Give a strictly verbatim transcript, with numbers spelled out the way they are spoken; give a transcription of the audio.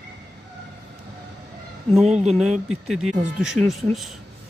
Ne oldu, ne bitti diye düşünürsünüz.